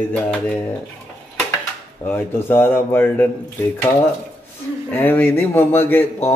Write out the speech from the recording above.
जा रहे हैं। आज तो सारा बर्डन देखा, एवं नहीं मम्मा के।